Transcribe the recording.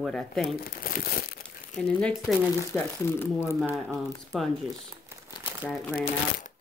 What I think. And the next thing, I just got some more of my sponges that ran out.